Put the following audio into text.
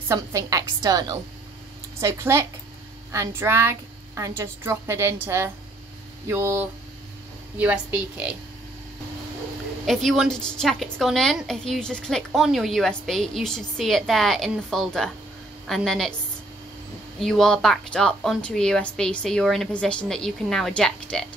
Something external. So click and drag and just drop it into your USB key. If you wanted to check it's gone in, if you just click on your USB, you should see it there in the folder, and then you are backed up onto a USB, so you're in a position that you can now eject it.